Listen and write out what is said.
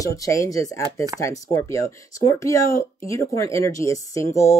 Changes at this time, Scorpio. Scorpio, unicorn energy is single.